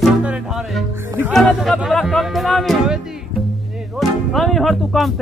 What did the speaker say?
نکل توں بڑا کم تے نہ آویں۔ آویں ہݨ توں کم تے۔